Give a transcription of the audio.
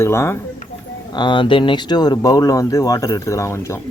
எடுத்துக்கலாம். Then next ஒரு பவுலில் வந்து வாட்டர் எடுத்துக்கலாம் கொஞ்சம்.